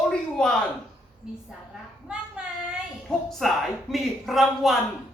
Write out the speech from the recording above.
Only One มีสาระมากมาย ทุกสายมีรางวัล